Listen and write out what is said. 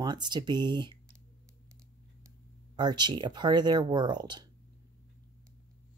Wants to be Archie, a part of their world.